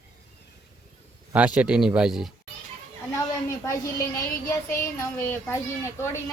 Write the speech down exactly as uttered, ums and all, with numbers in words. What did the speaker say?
હાશેટીની ભાજી. અને હવે અમે ભાજી લઈને આવી ગયા છે ને હવે ભાજીને તોડી.